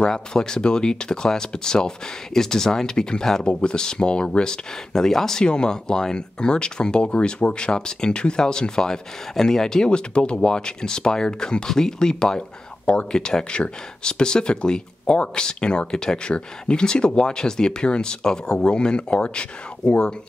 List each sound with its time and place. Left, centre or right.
0.0 s speech: centre
5.4 s speech: left